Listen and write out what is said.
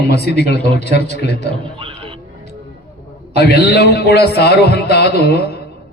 ಮಸೀದಿಗಳಿದ್ದಾವೆ, ಚರ್ಚ್ಗಳಿದ್ದಾವೆ. ಅವೆಲ್ಲವೂ ಕೂಡ ಸಾರು ಹಂತ ಅದು.